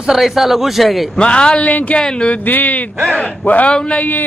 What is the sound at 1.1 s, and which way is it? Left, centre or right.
Speech, left.